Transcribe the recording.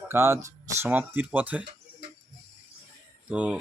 কাজ সমাপ্তির পথে। তো।